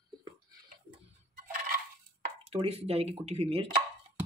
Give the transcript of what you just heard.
थोड़ी सी जाएगी कुटी हुई मिर्च।